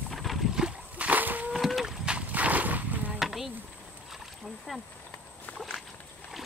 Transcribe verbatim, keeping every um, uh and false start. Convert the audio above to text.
ហើយនេះហើយសិន។